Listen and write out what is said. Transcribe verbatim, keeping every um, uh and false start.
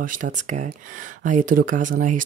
Hallstattské a je to dokázané.